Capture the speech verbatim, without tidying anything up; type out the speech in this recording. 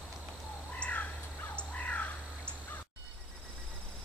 (no speech)